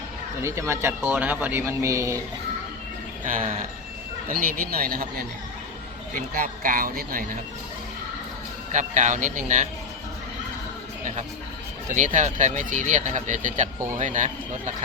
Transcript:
ตัวนี้จะมาจัดโปรนะครับพอดีมันมี ตำหนินิดหน่อยนะครับเนี่ย เป็นคราบกาวนิดหน่อยนะครับ คราบกาวนิดนึง นะครับ ตัวนี้ถ้าใครไม่ซีเรียสนะครับเดี๋ยวจะจัดโปรให้นะลดราคา